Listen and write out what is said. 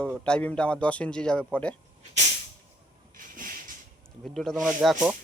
টাইবিমটা আমার 10 ইঞ্চি যাবে পরে। ভিডিওটা তোমরা দেখো।